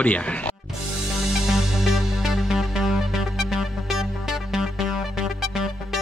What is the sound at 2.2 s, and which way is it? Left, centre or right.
Music, centre.